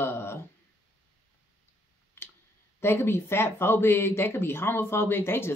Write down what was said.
They could be fatphobic. They could be homophobic. They just